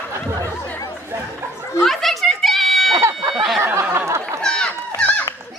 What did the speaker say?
I think she's dead!